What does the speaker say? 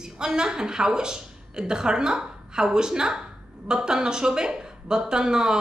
قلنا هنحوش، ادخرنا، حوشنا، بطلنا shopping، بطلنا.